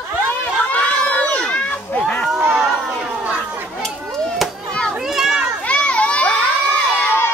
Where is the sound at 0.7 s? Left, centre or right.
Left.